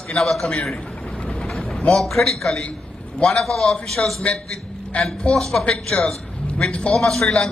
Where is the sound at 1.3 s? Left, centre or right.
Centre.